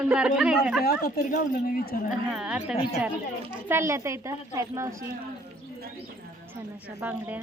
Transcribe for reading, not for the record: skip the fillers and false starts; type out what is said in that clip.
बारकं आहे का नाही? आता तरी गावलं नाही विचारा. हा, आता विचार चालल्यात इथं आहेत मावशी. छान अशा बांगड्या.